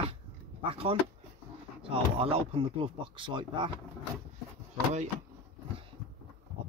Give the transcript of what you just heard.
Back on. So I'll open the glove box like that. Sorry. I'll